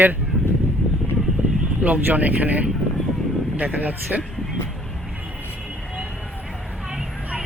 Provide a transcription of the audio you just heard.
লোকজন এখানে দেখা যাচ্ছে।